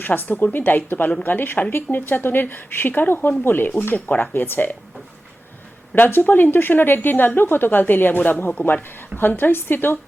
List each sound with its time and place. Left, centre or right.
0.0 s a woman's voice: left
5.9 s a woman's voice: left